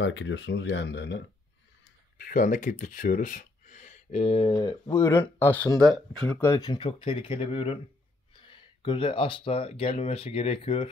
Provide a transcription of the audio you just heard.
Fark ediyorsunuz yandığını. Şu anda kilitli tutuyoruz. Bu ürün aslında çocuklar için çok tehlikeli bir ürün. Göze asla gelmemesi gerekiyor.